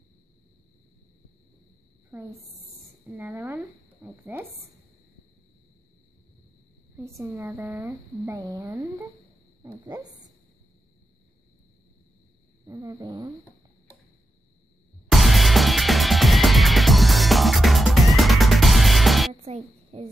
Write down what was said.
Place another one like this. Place another band like this. Another band. That's like his.